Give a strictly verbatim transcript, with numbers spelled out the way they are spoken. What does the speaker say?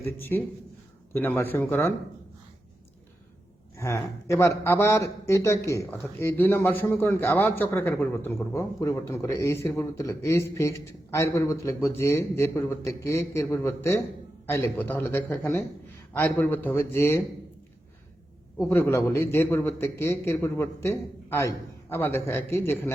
দিচ্ছি দুই নম্বর সমীকরণ। হ্যাঁ, এবার আবার এটাকে, অর্থাৎ এই দুই নম্বর সমীকরণকে আবার চক্রাকারে পরিবর্তন করব। পরিবর্তন করে এইচ এর পরিবর্তে এইচ ফিক্সড, আইয়ের পরিবর্তে লিখবো জে, জে এর পরিবর্তে কে, কে এর পরিবর্তে আই লিখবো। তাহলে দেখো, এখানে আইয়ের পরিবর্তে হবে জে, উপরেগুলা বলি, জে এর পরিবর্তে কে, কে এর পরিবর্তে আই। আবার দেখো একই, যেখানে।